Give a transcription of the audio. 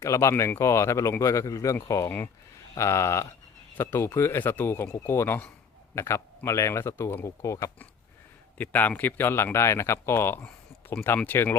อัลบั้มหนึ่งก็ถ้าไปลงด้วยก็คือเรื่องของ ศัตรูพืชศัตรูของโกโก้เนาะนะครับแมลงและศัตรูของโกโก้ครับ ติดตามคลิปย้อนหลังได้นะครับ ก็ผมทำเชิง